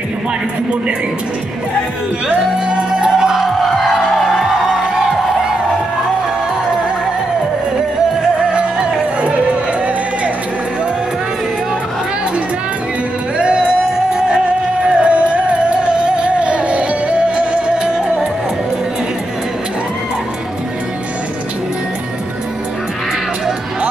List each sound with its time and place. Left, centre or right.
2.2 s music: centre
3.6 s music: centre
8.5 s music: right
13.4 s music: centre